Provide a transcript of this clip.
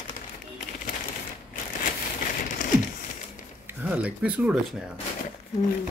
Leg పీసులు కూడా వచ్చినాయా?